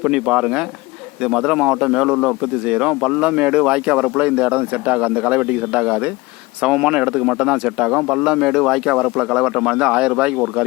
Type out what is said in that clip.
பண்ணி பாருங்கள். இது மதுரை மாவட்டம் மேலூரில் உற்பத்தி செய்கிறோம். பள்ளமேடு வாய்க்கா வரப்பில் இந்த இடம் செட் ஆகாது, அந்த களைவெட்டிக்கு செட் ஆகாது. சமமான இடத்துக்கு மட்டும்தான் செட் ஆகும். பள்ளமேடு வாய்க்கா வரப்பில் களை வெட்டுற மாதிரி இருந்தால் 1000 ரூபாய்க்கு ஒரு.